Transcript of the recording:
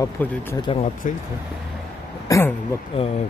마포 주차장 앞에 뭐,